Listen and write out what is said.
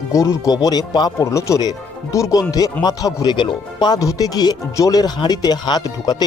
গরুর গোবরে পা পড়ল চোরের। দুর্গন্ধে মাথা ঘুরে গেল। পা ধুতে গিয়ে জলের হাঁড়িতে হাত ঢুকাতে।